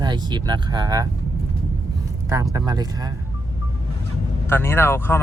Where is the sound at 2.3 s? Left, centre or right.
Centre.